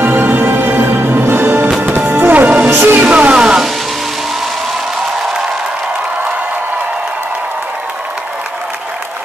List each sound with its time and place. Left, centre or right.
0.0 s music: right
2.7 s a sound: right
3.0 s music: right